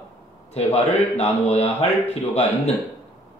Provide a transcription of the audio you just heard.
대화를 나누어야 할 필요가 있는.